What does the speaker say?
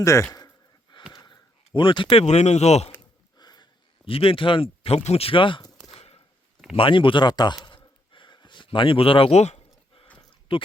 근데 오늘 택배 보내면서 이벤트한 병풍치가 많이 모자랐다. 많이 모자라고 또.